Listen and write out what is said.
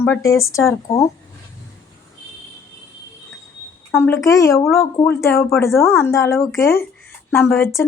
ரொம்ப டேஸ்ட்டாக இருக்கும். நம்மளுக்கு எவ்வளோ கூழ் தேவைப்படுதோ அந்த அளவுக்கு நம்ம வச்சு.